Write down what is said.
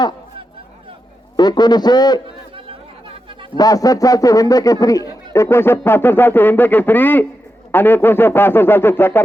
1962 सालचे हिंद केसरी, 1965 सालचे हिंद केसरी आणि 1965 सालचे जकार्ता.